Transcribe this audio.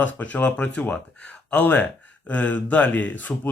Нас почала працювати. Але далі супутник.